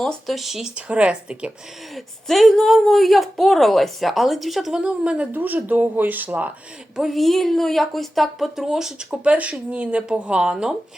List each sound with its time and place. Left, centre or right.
0.0 s speech: centre
0.9 s speech: right
2.2 s speech: centre
4.7 s speech: centre
5.3 s speech: right
7.1 s speech: centre
9.2 s speech: right